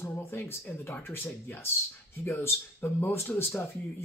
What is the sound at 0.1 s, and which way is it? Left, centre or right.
Speech, left.